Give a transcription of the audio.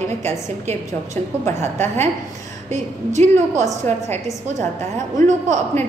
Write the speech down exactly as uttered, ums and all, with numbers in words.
में कैल्शियम के एब्जॉर्प्शन को बढ़ाता है। जिन लोगों को ऑस्टियोआर्थराइटिस हो जाता है उन लोगों को अपने।